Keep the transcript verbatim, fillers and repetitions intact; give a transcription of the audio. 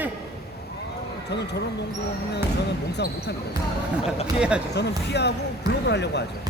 저는 저런 농구 하면 저는 몸싸움 못합니다. 피해야죠. 저는 피하고 블록을 하려고 하죠.